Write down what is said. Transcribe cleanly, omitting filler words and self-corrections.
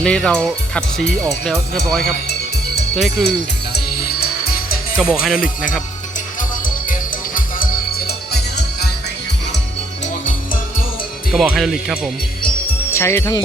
นี่เราขัดสีออกแล้วเรียบร้อยครับ ตัวนี้คือ กระบอกไฮดรอลิกนะครับ กระบอกไฮดรอลิกครับผม ใช้ทั้ง